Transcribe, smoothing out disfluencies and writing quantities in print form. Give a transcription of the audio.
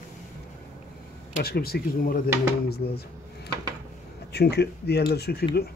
Başka bir 8 numara denememiz lazım. Çünkü diğerleri söküldü.